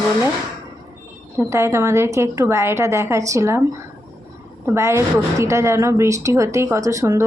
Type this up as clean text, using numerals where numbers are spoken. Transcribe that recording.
বলে। তো তাই তোমাদেরকে একটু বাইরেটা দেখাচ্ছিলাম। তো বাইরের প্রকৃতিটা যেন বৃষ্টি হতেই কত সুন্দর।